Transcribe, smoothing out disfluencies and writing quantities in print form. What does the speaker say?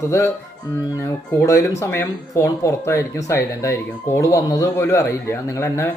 കൂടുതലും സമയം phone പുറത്തായിരിക്കും, silent ആയിരിക്കും. കോള് വന്നത് പോലും അറിയില്ല. നിങ്ങൾ എന്നെ